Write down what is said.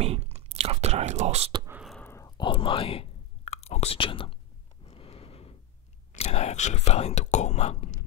Me after I lost all my oxygen and I actually fell into coma.